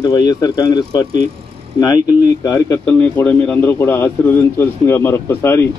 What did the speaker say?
YSR Congress party నాయకుల్ని, కార్యకర్తల్ని కూడా మీరందరూ కూడా ఆశీర్వదించవలసిందిగా మరొకసారి.